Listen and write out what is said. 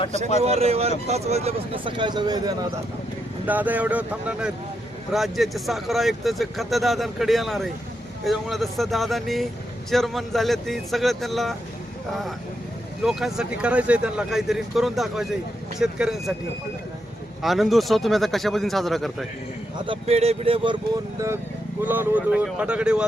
शनिवार रविवार 5 वाजल्यापासून सकाळचा वेळ देणार दादा. आणि दादा एवढ्या वेळ थांबणार नाहीत. राज्याचे साखर आयुक्ताचं खातं दादांकडे येणार आहे. त्याच्यामुळे जसं दादांनी चेअरमन झाले, ती सगळं त्यांना लोकांसाठी करायचं आहे, त्यांना काहीतरी करून दाखवायचं आहे शेतकऱ्यांसाठी. आनंदोत्सव तुम्ही आता कशा पद्धतीने साजरा करताय? आता पेढे बिडे भरपूर, गुलाल उधळून, फटाकडे.